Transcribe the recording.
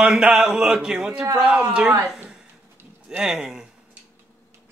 I'm not looking. What's your problem, dude? Dang.